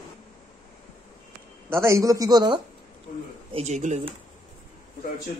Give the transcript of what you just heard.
দাদা এইগুলো কি গো দাদা? এই যে এগুলো, ওটা হচ্ছে।